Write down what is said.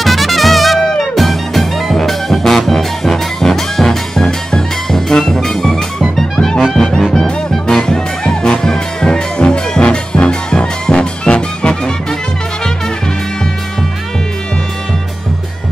(no speech)